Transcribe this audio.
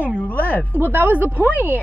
You left. Well, that was the point.